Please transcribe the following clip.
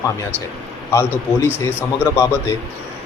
પામ્યા છે. હાલ તો પોલીસે સમગ્ર બાબતે.